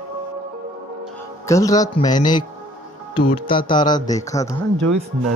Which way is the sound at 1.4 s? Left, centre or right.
Centre.